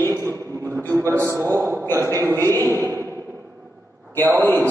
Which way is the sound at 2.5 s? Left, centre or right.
Right.